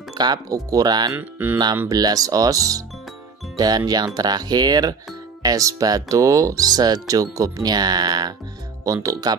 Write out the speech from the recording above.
Cup ukuran 16 oz, dan yang terakhir es batu secukupnya. Untuk cup